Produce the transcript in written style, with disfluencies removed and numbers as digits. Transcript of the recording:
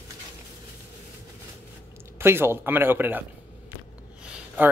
Please hold. I'm going to open it up. All